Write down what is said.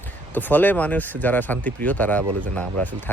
তো ফলে মানুষ যারা শান্তিপ্রিয় তারা বলে যে না, আমরা আসলে।